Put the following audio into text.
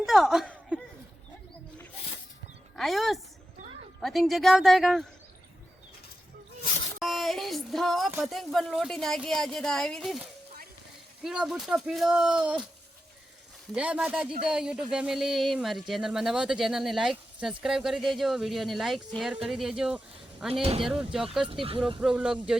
તો આયુષ પતંગ જગાવતા કા? તો પતંગ પણ લોટી નાખી આજે તો આવી હતી. પીળો બુટ્ટો પીળો. જય માતાજી. તો યુટ્યુબ ફેમિલી, મારી ચેનલમાં નવા હો તો ચેનલને લાઈક, સબસ્ક્રાઈબ કરી દેજો, વિડીયોને લાઈક, શેર કરી દેજો અને જરૂર ચોક્કસથી પૂરો પૂરો વ્લોગ જોજો.